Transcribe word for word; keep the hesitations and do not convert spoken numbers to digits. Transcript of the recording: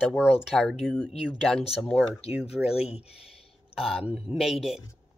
The World card, you, you've done some work. You've really um, made it.